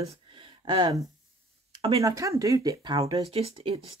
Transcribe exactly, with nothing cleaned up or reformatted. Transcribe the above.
Um, I mean, I can do dip powders, just it's